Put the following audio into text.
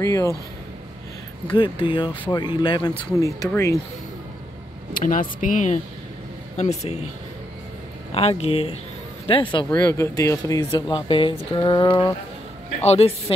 Real good deal for $11.23. And I spend, let me see, I get, that's a real good deal for these Ziploc bags, girl. Oh, this